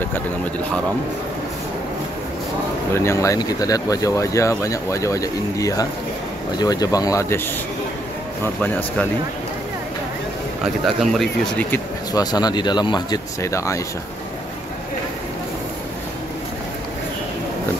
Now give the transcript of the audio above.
Dekat dengan Masjidil Haram. Kemudian yang lain kita lihat wajah-wajah, banyak wajah-wajah India, wajah-wajah Bangladesh, sangat banyak sekali. Nah, kita akan mereview sedikit suasana di dalam Masjid Sayyidah Aisyah. Dan